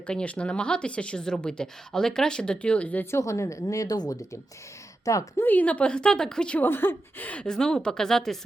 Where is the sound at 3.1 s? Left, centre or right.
Left.